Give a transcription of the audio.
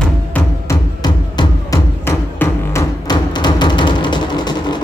(no speech)